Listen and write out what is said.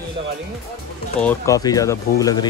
और काफ़ी ज़्यादा भूख लग रही।